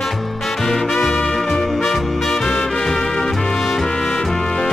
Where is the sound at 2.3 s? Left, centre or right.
Centre.